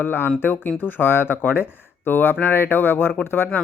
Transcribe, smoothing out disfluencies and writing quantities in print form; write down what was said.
আনতেও কিন্তু সহায়তা করে। তো আপনারা এটাও ব্যবহার করতে পারেন।